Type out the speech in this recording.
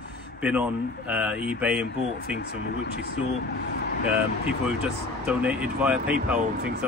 Been on eBay and bought things from the Witchy store. People who just donated via PayPal and things.